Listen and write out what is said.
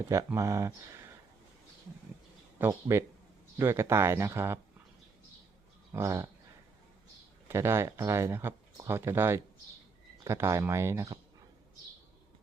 จะมา ตกเบ็ดด้วยกระต่ายนะครับ ว่า จะได้อะไรนะครับ เขาจะได้ กระต่ายไหมนะครับ